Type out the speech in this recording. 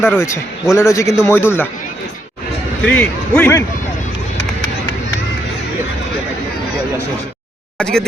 রয়েছে, গোলে রয়েছে কিন্তু মইদুলদা। 3 উইন। আজকে।